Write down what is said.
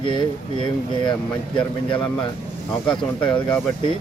ఏం మంచి జరిపించాలన్న అవకాశం ఉంటుంది కాబట్టి.